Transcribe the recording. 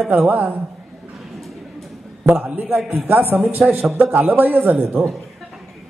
कळवा. बरं, हल्ली काय टीका समीक्षा हे शब्द कालबाह्य झाले तो.